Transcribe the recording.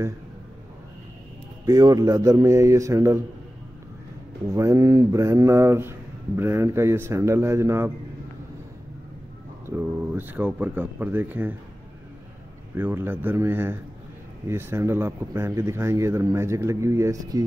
Pure leather में है ये sandal, van Brenner brand का ये सैंडल है जनाब। तो इसका ऊपर का अपर देखें, प्योर लेदर में है। ये सैंडल आपको पहन के दिखाएंगे। इधर मैजिक लगी हुई है इसकी।